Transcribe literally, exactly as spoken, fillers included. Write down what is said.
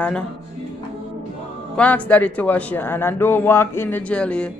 Go ask Daddy to wash your hand and don't walk in the jelly.